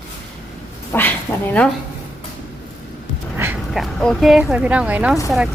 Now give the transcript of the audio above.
ไปบัดนี้เนาะ อ่ะก็โอเคเพื่อนพี่น้องเอ้ยเนาะสำหรับ